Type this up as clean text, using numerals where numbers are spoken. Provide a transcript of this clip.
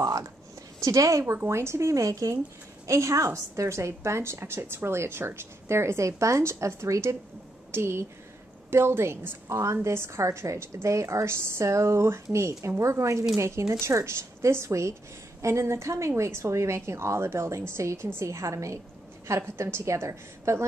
Today we're going to be making a house. There's a bunch, actually it's really a church. There is a bunch of 3D buildings on this cartridge. They are so neat, and we're going to be making the church this week, and in the coming weeks we'll be making all the buildings so you can see how to put them together. But let